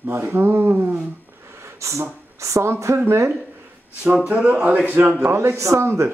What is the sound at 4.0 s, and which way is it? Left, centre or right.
Speech, right.